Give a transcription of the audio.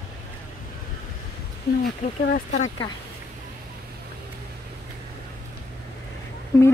No, creo que va a estar acá. Miren.